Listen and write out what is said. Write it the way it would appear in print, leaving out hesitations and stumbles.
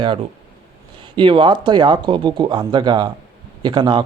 ఈ వార్త యాకోబుకు అందగా, ఇక నా